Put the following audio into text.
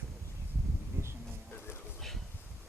Більше не.